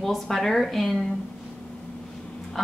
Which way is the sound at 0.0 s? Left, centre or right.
Centre.